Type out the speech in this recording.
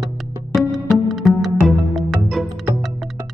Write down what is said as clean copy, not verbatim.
(no speech)